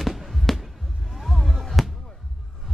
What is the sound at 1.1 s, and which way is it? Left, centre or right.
Fireworks, centre.